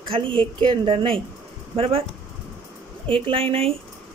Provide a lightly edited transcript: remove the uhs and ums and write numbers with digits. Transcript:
खाली एक के अंदर नहीं, बराबर। एक लाइन आई।